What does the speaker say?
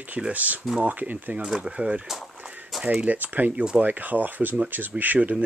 Ridiculous marketing thing I've ever heard. Hey, let's paint your bike half as much as we should and